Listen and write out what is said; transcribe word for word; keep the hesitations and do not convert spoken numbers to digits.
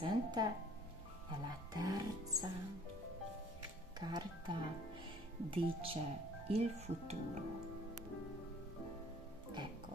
È la terza carta, dice il futuro. Ecco.